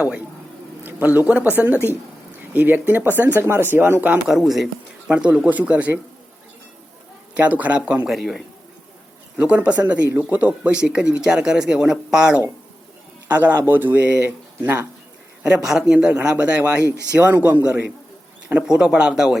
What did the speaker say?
હોય, પણ લોકોને પસંદ નથી. એ વ્યક્તિને પસંદ છે કે મારે સેવાનું કામ કરવું છે, પણ તો લોકો શું કરશે કે આ તો ખરાબ કામ કર્યું હોય. લોકોને પસંદ નથી. લોકો તો બસ એક જ વિચાર કરે છે કે ઓને પાડો, આગળ આ બહુ જુએ ના. અરે, ભારતની અંદર ઘણા બધા એવા સેવાનું કામ કરે અને ફોટો પડાવતા હોય.